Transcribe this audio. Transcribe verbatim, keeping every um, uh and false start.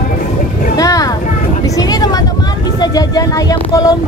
Nah, di sini teman-teman bisa jajan ayam Kolombo.